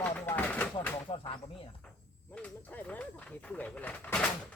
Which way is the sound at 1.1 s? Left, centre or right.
Left.